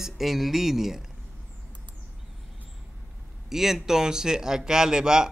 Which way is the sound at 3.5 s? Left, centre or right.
Centre.